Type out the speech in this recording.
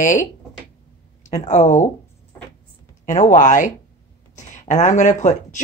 A, an O, and a Y. And I'm going to put